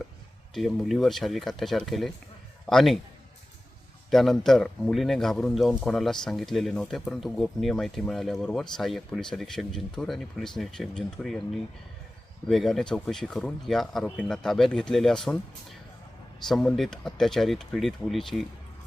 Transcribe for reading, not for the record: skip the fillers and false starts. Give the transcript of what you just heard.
तिच्या मुलीवर शारीरिक अत्याचार केले आणि त्यानंतर मुलीने घाबरून जाऊन कोणालाच सांगितलेले नव्हते, परंतु गोपनीय माहिती मिळाल्याबरोबर सहाय्यक पोलीस अधीक्षक जिंतूर आणि पोलीस निरीक्षक जिंतूर यांनी वेगाने चौकशी करून या आरोपींना ताब्यात घेतलेले असून संबंधित अत्याचारित पीडित मुलीची.